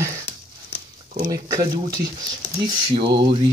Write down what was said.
Come caduti di fiori.